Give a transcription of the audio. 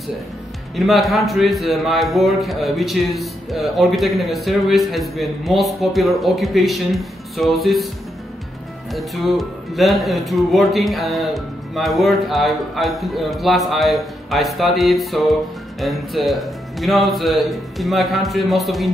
In my country, my work, which is Orgtechnical service, has been most popular occupation. So this to learn to working my work, plus I studied. So and you know, in my country most of